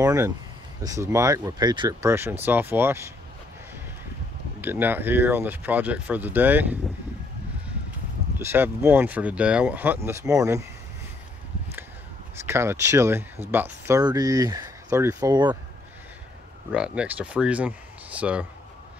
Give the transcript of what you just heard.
Morning. This is Mike with Patriot Pressure and Softwash. Getting out here on this project for the day. Just have one for today. I went hunting this morning. It's kind of chilly. It's about 30, 34, right next to freezing. So